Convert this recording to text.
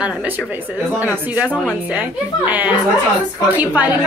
And I miss your faces. And I'll see you guys on Wednesday. And keep fighting.